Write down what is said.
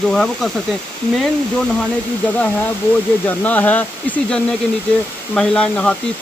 जो है वो कर सकते हैं। मेन जो नहाने की जगह है वो ये झरना है, इसी झरने के नीचे महिलाएं नहाती थी।